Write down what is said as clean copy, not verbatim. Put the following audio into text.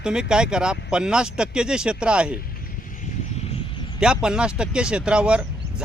तुम्ही काय करा, 50% जे क्षेत्र आहे त्या 50% क्षेत्रावर.